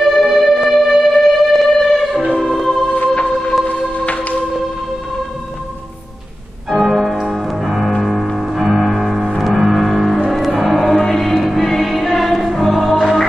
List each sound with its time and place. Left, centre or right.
0.0 s music: centre
2.9 s music: left
6.8 s music: centre